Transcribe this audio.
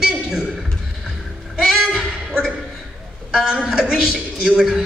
Been to. And I wish you would.